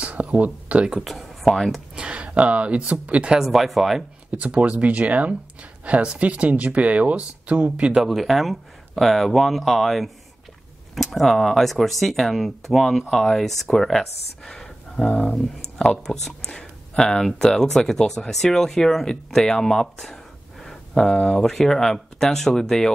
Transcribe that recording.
What I could find. It has Wi-Fi, it supports BGN, has 15 GPIOs, 2 PWM, 1 I2C and 1 I2S outputs. And looks like it also has serial here. They are mapped over here. Potentially they